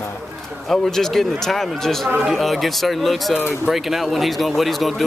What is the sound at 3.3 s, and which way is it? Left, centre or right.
Speech, left.